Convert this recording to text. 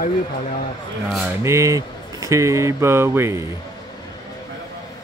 Highway 跑了。 Nah, ini cableway.